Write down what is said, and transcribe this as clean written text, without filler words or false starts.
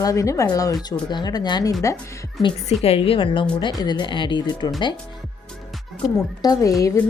അളവിന് വെള്ളം ഒഴിച്ചു കൊടുക്കാം കേട്ടോ. ഞാനിവിടെ മിക്സി കഴുകിയ വെള്ളവും കൂടെ ഇതിൽ ആഡ് ചെയ്തിട്ടുണ്ട്. നമുക്ക് മുട്ട വേവുന്ന.